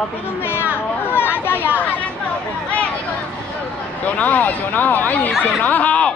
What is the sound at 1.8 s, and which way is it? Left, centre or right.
Speech, left.